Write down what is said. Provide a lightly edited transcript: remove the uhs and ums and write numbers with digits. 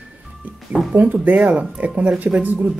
E o ponto dela é quando ela estiver desgrudando.